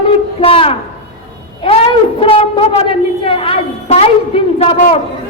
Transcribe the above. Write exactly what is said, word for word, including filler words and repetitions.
মালিকরা এই শ্রম ভবনের নিচে আজ বাইশ দিন যাবৎ।